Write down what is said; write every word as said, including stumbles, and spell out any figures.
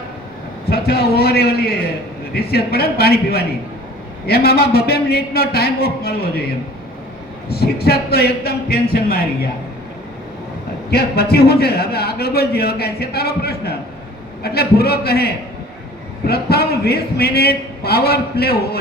છ છ ઓવરે ઓલી રિસેસ પડે ને પાણી પીવાની, એમ આમાં બબે મિનિટનો ટાઈમ ઓફ મળવો જોઈએ એમ. શિક્ષક તો એકદમ ટેન્શનમાં આવી ગયા કે પછી શું છે, હવે આગળ બોલજે, હવે કાંઈ છે તારો પ્રશ્ન? એટલે ભૂરો કહે, પ્રથમ વીસ minute power play હોવો.